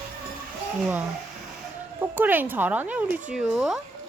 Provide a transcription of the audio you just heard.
우와. 포크레인 잘하네, 우리 지우.